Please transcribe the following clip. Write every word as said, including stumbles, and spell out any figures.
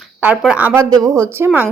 তারপর আবার দেবো হচ্ছে মাংস।